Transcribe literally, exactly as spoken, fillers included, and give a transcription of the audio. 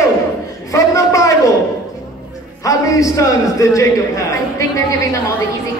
From the Bible, how many sons did Jacob have? I think they're giving them all the easy.